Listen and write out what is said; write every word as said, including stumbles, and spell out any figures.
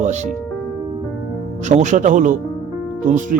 ভালোবাসি। সমস্যাটা হলো তনুশ্রী।